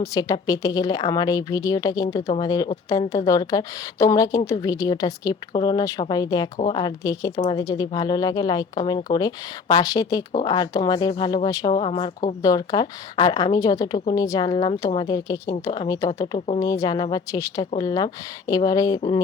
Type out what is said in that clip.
সেটা পেতে গেলে আমার এই ভিডিওটা কিন্তু তোমাদের অত্যন্ত দরকার। তোমরা কিন্তু ভিডিওটা স্কিপ করো না, সবাই দেখো, আর দেখে তোমাদের যদি ভালো লাগে লাইক কমেন্ট করে পাশে থেকো। আর তোমাদের ভালোবাসাও আমার খুব দরকার। আর আমি যতটুকুনি জানলাম তোমাদেরকে কিন্তু আমি ততটুকুনি জানাবার চেষ্টা করলাম। এবারে।